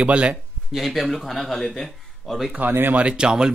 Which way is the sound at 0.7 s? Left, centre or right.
Centre.